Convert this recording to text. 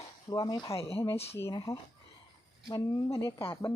รั้วไม้ไผ่ให้แม่ชีนะคะ มันบรรยากาศบ้าน